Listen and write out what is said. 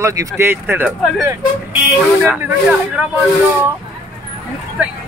Gift ఇస్తాడు. అదే ఇప్పుడు నేను నిజంగా హైదరాబాద్ లో ఇంత.